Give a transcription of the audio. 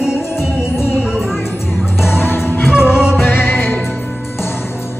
Oh, babe.